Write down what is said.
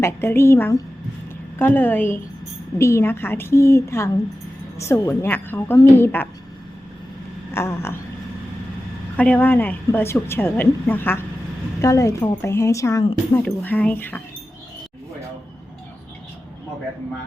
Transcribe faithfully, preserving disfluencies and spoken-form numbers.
แบตเตอรี่มั้ง ก็เลยดีนะคะที่ทางศูนย์เนี่ยเขาก็มีแบบ เขาเรียกว่าอะไร เบอร์ฉุกเฉินนะคะ ก็เลยโทรไปให้ช่างมาดูให้ค่ะ ด้วยเอา หม้อแบตมา